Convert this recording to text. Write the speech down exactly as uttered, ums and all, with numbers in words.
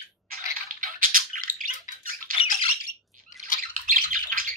(no speech)